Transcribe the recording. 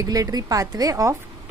Regulatory pathway of.